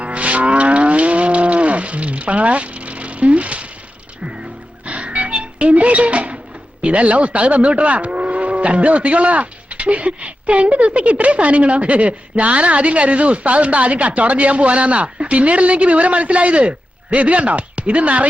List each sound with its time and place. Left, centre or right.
0.0 s cattle: right
4.9 s music: right
6.8 s speech: right